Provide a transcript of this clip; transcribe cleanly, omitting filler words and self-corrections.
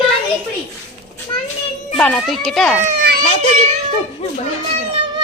Ba na tui kita. Na tui.